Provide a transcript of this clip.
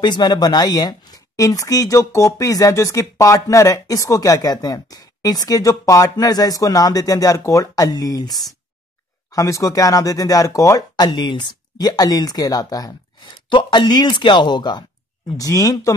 Copies मैंने बनाई है, इसकी जो कॉपीज है, जो इसकी पार्टनर है, इसको क्या कहते हैं? इसके जो पार्टनर्स है इसको नाम देते हैं, they are called alleles. हम इसको क्या नाम देते हैं? They are called alleles. ये अलील्स कहलाता है। तो अलील्स क्या होगा? जीन तो।